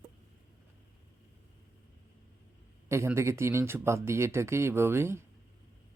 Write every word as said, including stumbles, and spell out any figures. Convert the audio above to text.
এখান থেকে তিন ইঞ্চি বাদ দিয়ে এটাকে এভাবেই।